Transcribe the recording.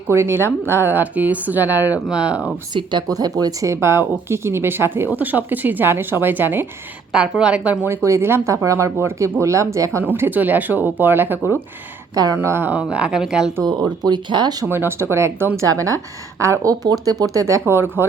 করে নিলাম আর কি সুজানার সিটটা কোথায় পড়েছে বা ও কী কী নিবে সাথে, ও তো সব কিছুই জানে, সবাই জানে। তারপরও আরেকবার মনে করে দিলাম। তারপর আমার বরকে বললাম যে এখন উঠে চলে আসো, ও পড়ালেখা করুক, কারণ আগামীকাল তো ওর পরীক্ষা, সময় নষ্ট করে একদম যাবে না। আর ও পড়তে পড়তে দেখো ওর ঘর।